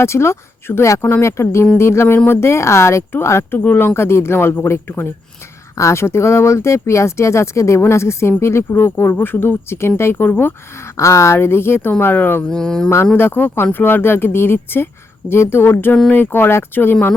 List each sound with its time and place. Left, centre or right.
0.0 s speech: left
3.6 s speech: left
5.7 s speech: left
10.8 s speech: left
11.3 s speech: left
12.5 s speech: centre
13.1 s speech: left